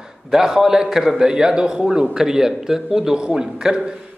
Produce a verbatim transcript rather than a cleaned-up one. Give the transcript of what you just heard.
Daxola kirdi, yadxulu kiryapti, udxul kir.